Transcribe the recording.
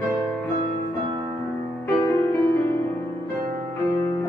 (no speech)